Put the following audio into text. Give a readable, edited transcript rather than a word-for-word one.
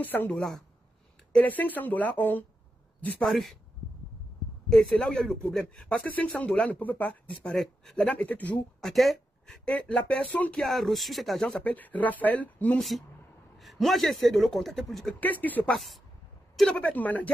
500 dollars. Et les 500 dollars ont disparu. Et c'est là où il y a eu le problème. Parce que 500 dollars ne peuvent pas disparaître. La dame était toujours à terre. Et la personne qui a reçu cet argent s'appelle Raphaël Noumsi. Moi, j'ai essayé de le contacter pour dire que qu'est-ce qui se passe? Tu ne peux pas être manager.